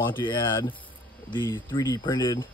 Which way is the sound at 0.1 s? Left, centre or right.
Centre.